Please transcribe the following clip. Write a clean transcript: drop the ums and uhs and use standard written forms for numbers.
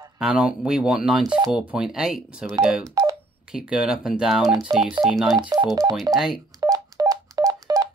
And we want 94.8, so we go keep going up and down until you see 94.8.